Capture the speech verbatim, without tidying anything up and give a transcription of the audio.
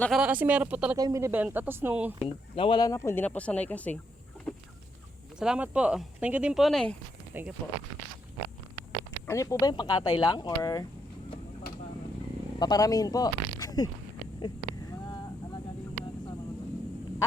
Nakara kasi meron po talaga yung binibenta. Tapos nung nawala na po, hindi na po sanay kasi. Salamat po. Thank you din po, ne. Thank you po. Ano po ba yung pangkatay lang or paparamihin po? Mga alaga din mga kasama ko doon.